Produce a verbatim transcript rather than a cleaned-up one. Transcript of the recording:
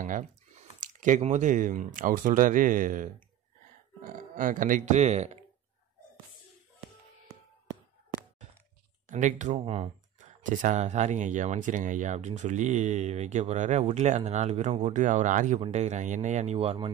கேட்கும்போது அவர் சொல்கிறாரு, கண்டக்டரு கண்டக்டரும் சரி சா சாரிங்க ஐயா, மன்னிச்சிடுங்க ஐயா அப்படின்னு சொல்லி வைக்க போகிறாரு. விடல, அந்த நாலு பேரும் போட்டு அவர் ஆர்கியூ பண்ணிட்டே இருக்கிறாங்க, என்னய்யா நீ ஓரமாக.